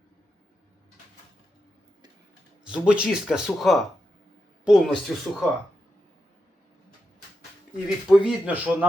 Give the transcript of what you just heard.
Зубочистка суха, повністю суха. І відповідно, що на